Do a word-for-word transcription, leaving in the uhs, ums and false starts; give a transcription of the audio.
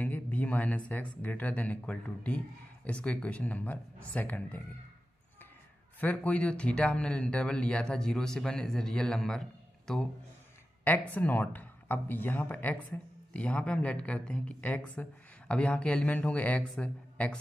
B minus x greater than equal to d, इसको equation number second देंगे। फिर कोई जो थीटा हमने इंटरवल लिया था जीरो से one is a real number, तो एक्स not, अब यहाँ पर एक्स है तो यहाँ पे हम लेट करते हैं कि एक्स, अब यहाँ के एलिमेंट होंगे एक्स, एक्स।